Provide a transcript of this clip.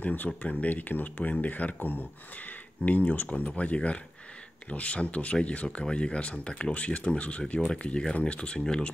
Pueden sorprender y que nos pueden dejar como niños cuando va a llegar los Santos Reyes o que va a llegar Santa Claus. Y esto me sucedió ahora que llegaron estos señuelos.